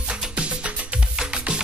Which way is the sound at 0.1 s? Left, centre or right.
Right.